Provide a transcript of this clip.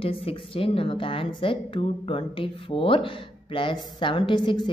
16 நமக்கு answer 224 plus 76.